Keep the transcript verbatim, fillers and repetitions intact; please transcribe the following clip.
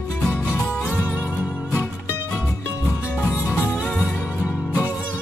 (no speech)